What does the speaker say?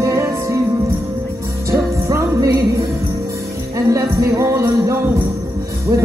You took from me and left me all alone. With